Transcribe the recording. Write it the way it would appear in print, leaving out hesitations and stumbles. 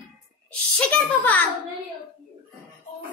Şeker papağan.